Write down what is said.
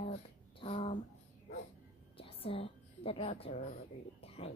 Tom, Jessa. The dogs are really kind.